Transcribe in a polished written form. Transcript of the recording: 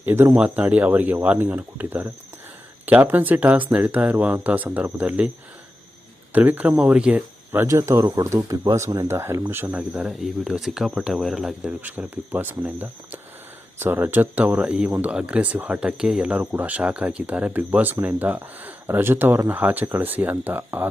ಎದುರು ಮಾತನಾಡಿ ಅವರಿಗೆ ವಾರ್ನಿಂಗ್ ಅನ್ನು ಕೊಟ್ಟಿದ್ದಾರೆ. ಕ್ಯಾಪ್ಟನ್ಸಿ ಟಾಸ್ಕ್ ನಡೀತಾ ಇರುವಂತಹ ಸಂದರ್ಭದಲ್ಲಿ ತ್ರಿವಿಕ್ರಮ್ ಅವರಿಗೆ ರಜತ್ ಅವರು ಹೊಡೆದು ಬಿಗ್ ಬಾಸ್ ಮನೆಯಿಂದ ಎಲಿಮಿನೇಷನ್ ಆಗಿದ್ದಾರೆ. ಈ ವಿಡಿಯೋ ಸಿಕ್ಕಾಪಟ್ಟೆ ವೈರಲ್ ಆಗಿದೆ ವೀಕ್ಷಕರೇ ಬಿಗ್ ಬಾಸ್ ಮನೆಯಿಂದ. ಸೊ ರಜತ್ ಅವರ ಈ ಒಂದು ಅಗ್ರೆಸಿವ್ ಆಟಕ್ಕೆ ಎಲ್ಲರೂ ಕೂಡ ಶಾಕ್ ಆಗಿದ್ದಾರೆ. ಬಿಗ್ ಬಾಸ್ ಮನೆಯಿಂದ ರಜತ್ ಅವರನ್ನು ಆಚೆ ಕಳಿಸಿ ಅಂತ.